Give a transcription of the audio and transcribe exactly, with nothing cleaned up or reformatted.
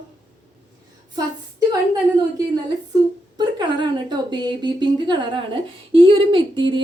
First one തന്നെ നോക്കി, നല്ല സൂപ്പർ കളറാണ് കേട്ടോ. ബേബി പിങ്ക് കളറാണ്. ഈ ഒരു മെറ്റീരിയൽ.